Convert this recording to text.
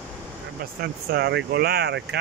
È abbastanza regolare,